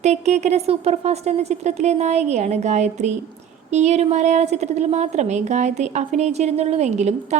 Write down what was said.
Thekkekara superfast എന്ന ചിത്രത്തിലെ നായികയാണ് ഗായത്രി. ഈയൊരു മലയാള ചിത്രത്തിൽ മാത്രമേ ഗായത്രി അഭിനയിച്ചിരുന്നുള്ളൂവെങ്കിലും.